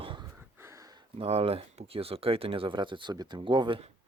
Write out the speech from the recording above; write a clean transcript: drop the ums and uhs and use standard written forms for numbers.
No ale póki jest ok, to nie zawracać sobie tym głowy.